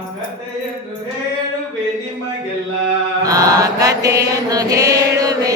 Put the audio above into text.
ಕಥೆಯನ್ನು ಹೇಳುವೆ ನಿಮಗೆಲ್ಲ. ಆ ಕಥೆಯನ್ನು ಹೇಳುವೆ.